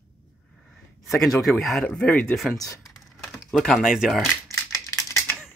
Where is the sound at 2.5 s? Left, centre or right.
Left.